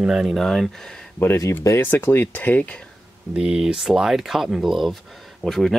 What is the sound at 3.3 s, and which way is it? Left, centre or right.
Speech, centre.